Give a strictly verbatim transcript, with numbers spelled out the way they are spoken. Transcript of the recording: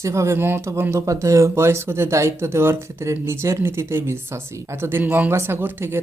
সেভাবে মমতা বন্দ্যোপাধ্যায় বয়স্কদের দায়িত্ব দেওয়ার ক্ষেত্রে নিজের নীতিতেই বিশ্বাসী। এতদিন গঙ্গাসাগর থেকে।